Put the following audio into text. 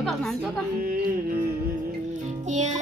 Koj mas ntxuav koj.